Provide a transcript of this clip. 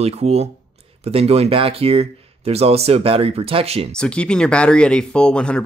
Really cool. But then going back here, there's also battery protection. So keeping your battery at a full 100%